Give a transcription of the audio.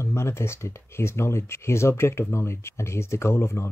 Unmanifested. He is knowledge. He is object of knowledge, and He is the goal of knowledge.